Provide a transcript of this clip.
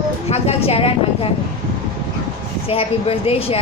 Hug, hug, Sharon, hug, hug. Say happy birthday, Sharon.